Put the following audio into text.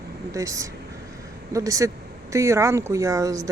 Десь до 10 ранку я,